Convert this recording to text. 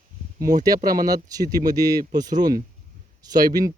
मोठ्या प्रमाणात शेतीमध्ये पसरून सोयाबीन.